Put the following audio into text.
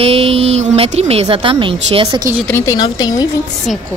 Tem 1,5 metro exatamente. Essa aqui de 39 tem 1,25.